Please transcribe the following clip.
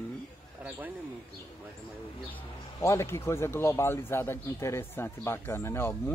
Paraguai não é muito não, mas a maioria são. Olha que coisa globalizada, interessante, bacana, né? Ó,